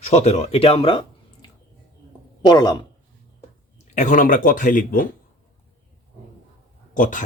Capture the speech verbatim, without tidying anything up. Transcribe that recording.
সতেরো। এটা আমরা পড়লাম। এখন আমরা কথায় লিখব। কথায়।